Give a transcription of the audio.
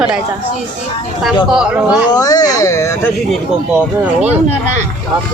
ท่าใดจ้ะ ตามเกาะ โอ้ย ถ้าที่ดินกอกๆ เนี่ย โอ้ย เหนียวเนื้อน่ะ ครับ